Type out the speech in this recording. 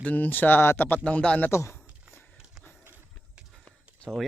Dun sa tapat ng daan na to. So.